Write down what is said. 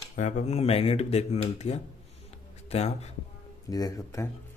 और यहाँ पे अपने को मैग्नेट भी देखने को मिलती है, सकते हैं आप ये देख सकते हैं।